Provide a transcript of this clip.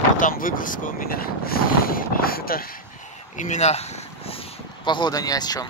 Но там выгрузка у меня. Это именно погода ни о чем.